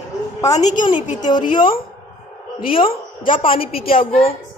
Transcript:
पानी क्यों नहीं पीते हो रियो? रियो जा पानी पी के आओ गो।